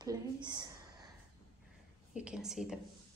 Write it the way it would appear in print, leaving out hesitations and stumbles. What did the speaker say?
Place. You can see the